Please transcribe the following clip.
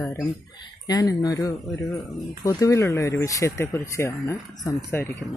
നമസ്കാരം. ഞാൻ ഇന്നൊരു പൊതുവിലുള്ള ഒരു വിഷയത്തെക്കുറിച്ചാണ് സംസാരിക്കുന്നത്.